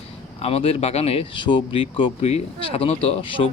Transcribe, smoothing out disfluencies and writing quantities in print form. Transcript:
আমাদের বাগানে সবরি, কপরি, সাধারণত।